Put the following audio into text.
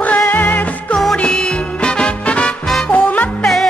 Vrai ce qu'on dit, on m'appelle.